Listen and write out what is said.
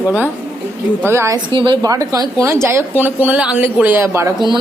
ভাবি আইসক্রিম ভাই বাটা কোনে যাই হোক, কোনে কোনে আনলে গলে যাবে বাটা কোন।